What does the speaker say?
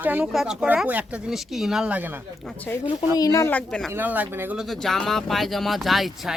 কাজ করা। আপু, একটা জিনিস কি ইনার লাগে না। আচ্ছা, এগুলো কোনো ইনার লাগবে না। ইনার লাগবে না, এগুলো তো জামা পায়জামা যা ইচ্ছা।